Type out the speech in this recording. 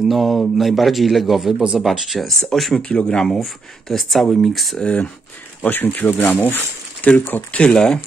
No, najbardziej legowy, bo zobaczcie, z 8 kg, to jest cały miks 8 kg, tylko tyle.